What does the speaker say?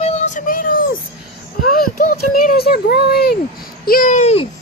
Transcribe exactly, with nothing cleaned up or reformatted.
My little tomatoes! Oh, the little tomatoes are growing! Yay!